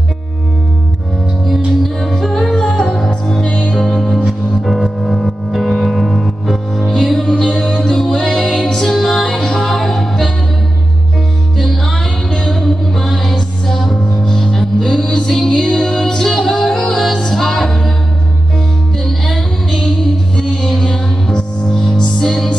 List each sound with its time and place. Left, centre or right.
1.8 s music: centre
2.6 s music: centre
4.3 s music: centre
11.5 s music: centre
19.0 s music: centre